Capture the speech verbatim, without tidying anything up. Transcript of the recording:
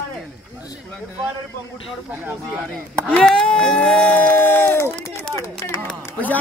ഇർഫാൻ ഒരു പെൺകുട്ടിനോട് പ്രപ്പോസ് ചെയ്യാം.